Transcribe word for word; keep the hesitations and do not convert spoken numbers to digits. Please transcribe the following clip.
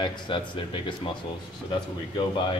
That's their biggest muscles. So that's what we go by.